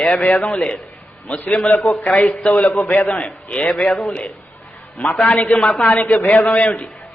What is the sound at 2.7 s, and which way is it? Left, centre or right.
Speech, left.